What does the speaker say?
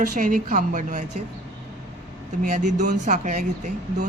क्रोशेनी खांब बनवायचे. तर मी आधी दोन साखळ्या घेते. दोन.